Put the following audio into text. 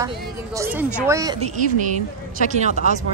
Just enjoy the evening checking out the Osborne.